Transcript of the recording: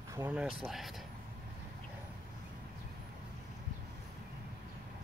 4 minutes left.